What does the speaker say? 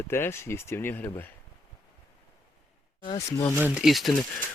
Теж їстівні гриби. У нас момент істини.